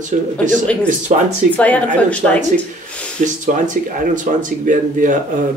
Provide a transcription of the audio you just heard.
Bis 2021 werden wir.